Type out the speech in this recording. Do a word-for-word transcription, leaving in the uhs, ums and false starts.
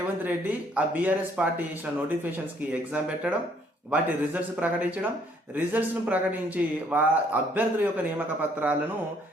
రేవంత్ రెడ్డి ఆ BRS party చేసిన నోటిఫికేషన్స్కి exam పెట్టడం, వాటి రిజల్ట్స్ ప్రకటించడం, రిజల్ట్స్ను ప్రకటించి వా అభ్యర్థుల యొక్క నియామక పత్రాలను.